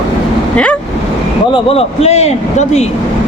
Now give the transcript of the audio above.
হ্যাঁ। বলো বলো, প্লেন দাদি।